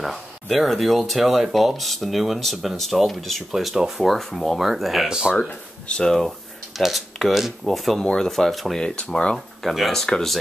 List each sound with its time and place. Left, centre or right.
0.0 s speech: centre
4.1 s speech: centre
5.9 s speech: centre
6.7 s speech: centre
8.7 s speech: centre
10.0 s speech: centre